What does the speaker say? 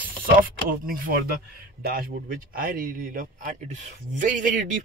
Soft opening for the dashboard, which I really love, and it is very very deep.